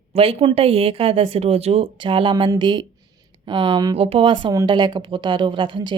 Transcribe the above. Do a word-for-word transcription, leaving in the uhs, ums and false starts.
వైకుంఠ ఏకాదశి రోజు చాలామంది ఉపవాసం ఉండలేకపోతారు, వ్రతం.